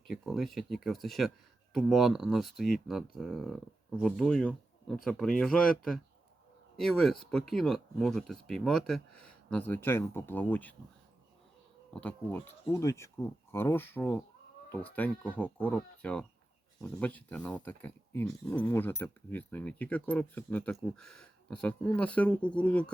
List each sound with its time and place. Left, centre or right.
0.1 s speech: centre
11.9 s speech: centre